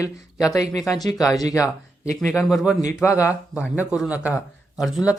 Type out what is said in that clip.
की आता एकमेकांची काळजी घ्या, एकमेकांबरोबर नीट वागा, भांडणं करू नका. अर्जुनला.